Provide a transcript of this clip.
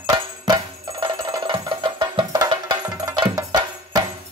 (no speech)